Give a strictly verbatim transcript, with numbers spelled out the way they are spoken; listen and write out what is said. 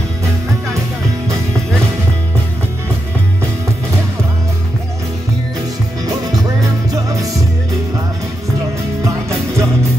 Now I've had years of cramped up city life, stuck like a duck.